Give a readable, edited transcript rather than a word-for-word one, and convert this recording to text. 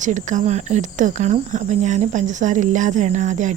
എടുത്ത് വെക്കണം. അപ്പം ഞാൻ പഞ്ചസാര ഇല്ലാതെയാണ് ആദ്യം.